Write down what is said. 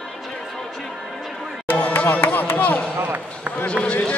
Come on, come on, come on.